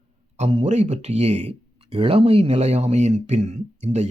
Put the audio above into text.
அம்முறை பற்றியே இளமை நிலையாமையின் பின் இந்த.